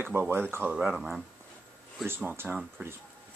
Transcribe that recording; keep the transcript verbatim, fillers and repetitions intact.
About Wylie, Colorado, man. Pretty small town, pretty.